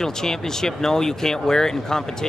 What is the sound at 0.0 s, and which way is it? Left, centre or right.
Speech, centre.